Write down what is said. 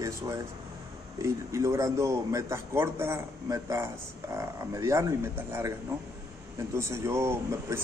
Eso es ir logrando metas cortas, metas a mediano y metas largas, ¿no? Entonces yo me